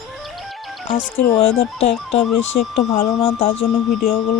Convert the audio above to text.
আজকের ওয়েদারটা একটা বেশি একটা ভালো না, তার জন্য ভিডিওগুলো।